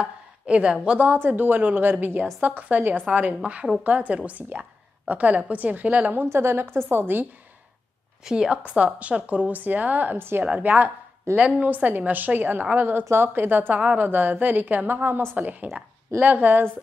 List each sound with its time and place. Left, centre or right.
0.0 s a sound: right
0.9 s a woman's voice: right
6.1 s a woman's voice: right
8.2 s a woman's voice: centre
8.6 s a woman's voice: right